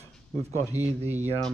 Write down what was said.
We've got here the